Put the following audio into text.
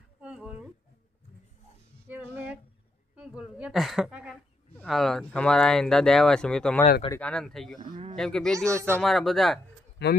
હું બોલું? મેં હું બોલું? હાલો, અમારા અહીં દાદા આવ્યા છે મિત્રો, મને ઘડીક આનંદ થઈ ગયો, કેમ કે 2 દિવસ તો અમારા બધા મમ્મી.